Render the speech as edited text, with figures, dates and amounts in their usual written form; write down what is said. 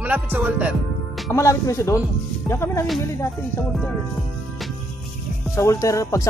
Malapit sa Walter. Ah, malapit mo siya doon. Diyan kami namimili dati sa Walter. Sa Walter, pag